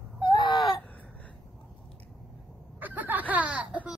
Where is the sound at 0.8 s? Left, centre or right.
Centre.